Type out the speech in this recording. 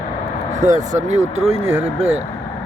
Самі отруйні гриби.